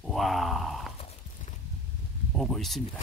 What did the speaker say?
와, 오고 있습니다.